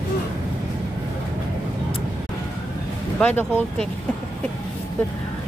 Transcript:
Buy the whole thing.